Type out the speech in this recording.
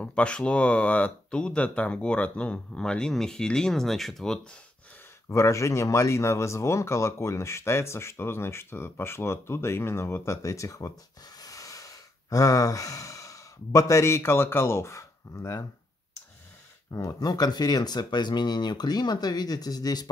Пошло оттуда, там город, ну, Малин, Мехелин, значит, вот выражение «малиновый звон колокольно» считается, что, значит, пошло оттуда именно вот от этих вот батарей колоколов, да. Вот. Ну, конференция по изменению климата, видите, здесь.